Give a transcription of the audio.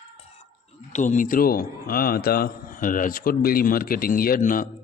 તો મિત્રો, આ હતા રાજકોટ બેડી માર્કેટિંગ યાર્ડના.